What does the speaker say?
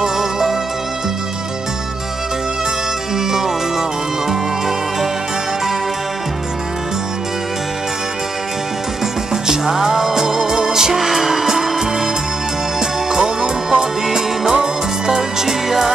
No, no, no. Ciao. Ciao. Con un po' di nostalgia.